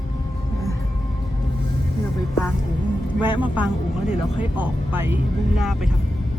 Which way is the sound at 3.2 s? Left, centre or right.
Centre.